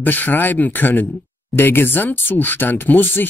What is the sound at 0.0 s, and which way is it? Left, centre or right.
Speech, left.